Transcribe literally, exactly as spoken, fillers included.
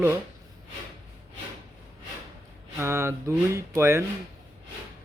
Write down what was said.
হলো দুই পয়েন্ট।